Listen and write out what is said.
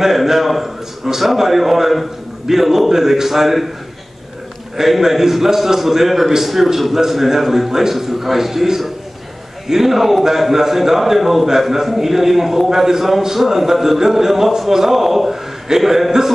Now, somebody ought to be a little bit excited. Amen. He's blessed us with every spiritual blessing in heavenly places through Christ Jesus. He didn't hold back nothing. God didn't hold back nothing. He didn't even hold back his own son, but delivered him up for us all. Amen. This